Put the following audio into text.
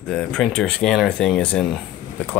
The printer scanner thing is in the closet.